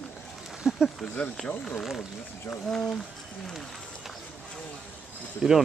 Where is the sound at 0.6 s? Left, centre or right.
Centre.